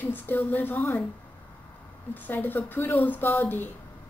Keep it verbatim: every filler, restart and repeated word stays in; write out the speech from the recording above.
Can still live on inside of a poodle's body.